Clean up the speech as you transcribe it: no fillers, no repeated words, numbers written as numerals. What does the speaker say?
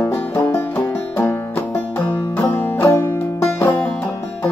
(no speech)